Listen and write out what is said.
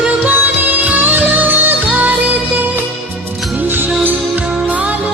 বনে আলো ধারিতে বিষণ্ণ আলো।